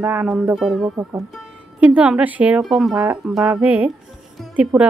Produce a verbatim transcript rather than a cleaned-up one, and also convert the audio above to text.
আনন্দ করব কখন? কিন্তু আমরা সেরকম ভাবে ত্রিপুরা।